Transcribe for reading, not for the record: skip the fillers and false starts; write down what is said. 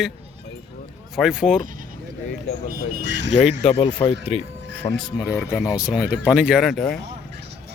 54 8555 3. Funds మరి ఎవరికైనా అవసరం అయితే పని గ్యారంటీ.